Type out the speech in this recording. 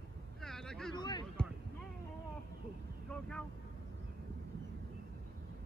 Yeah, like go, Cal.